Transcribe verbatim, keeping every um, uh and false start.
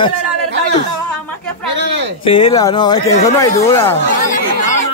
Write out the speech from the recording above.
La verdad, yo trabajaba más que Franklin. Sí, la, no, es que eso no hay duda.